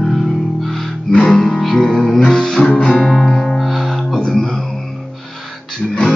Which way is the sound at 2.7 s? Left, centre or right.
Centre.